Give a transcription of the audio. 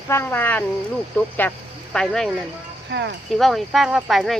ฟังว่าอั่นลูกตกจากปลายไม้นั่น ค่ะ สิเว้าให้ฟังว่าปลายไม้